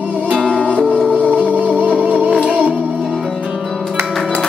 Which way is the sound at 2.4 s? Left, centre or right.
Right.